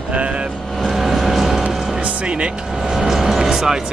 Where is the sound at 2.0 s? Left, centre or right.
Right.